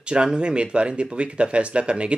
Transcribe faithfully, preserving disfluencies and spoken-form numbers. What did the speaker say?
चरानवें मेदवारें दे भविक्ख दा फैसला करने।